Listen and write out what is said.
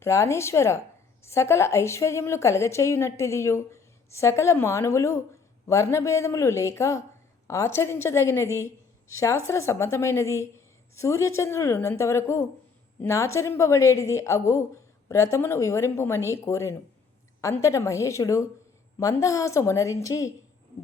ప్రాణేశ్వర, సకల ఐశ్వర్యములు కలగచేయునట్టిదియు సకల మానవులు వర్ణభేదములు లేక ఆచరించదగినది, శాస్త్ర సమ్మతమైనది, సూర్యచంద్రులున్నంతవరకు నాచరింపబడేటిది అగు వ్రతమును వివరింపుమని కోరెను. అంతట మహేశుడు మందహాసమునరించి.